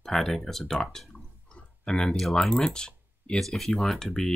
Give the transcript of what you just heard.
padding as a dot. And then the alignment is if you want it to be